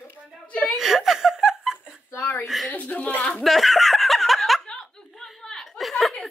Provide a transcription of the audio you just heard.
Sorry, you finished them off. No, there's one left. What time is